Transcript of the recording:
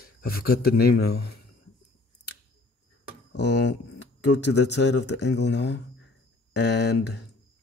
I forgot the name now. I'll go to that side of the angle now and